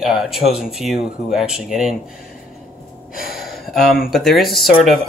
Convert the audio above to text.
chosen few who actually get in. But there is a sort of